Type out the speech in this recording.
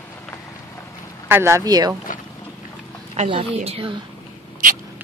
I love you. I love you too.